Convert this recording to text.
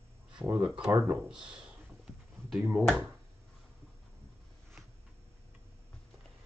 For the Cardinals, D. Moore.